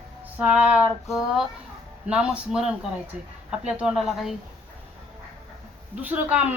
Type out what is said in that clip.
सारखं नामस्मरण करायचे. आपल्या तोंडाला काही दुसरं काम.